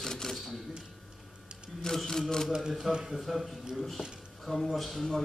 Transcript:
Gerçekleştirdik. Biliyorsunuz orada etap etap gidiyoruz. Kamulaştırma.